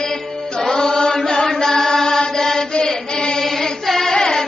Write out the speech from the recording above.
தோணொணாதது நேச.